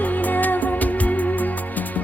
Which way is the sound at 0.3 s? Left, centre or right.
Left.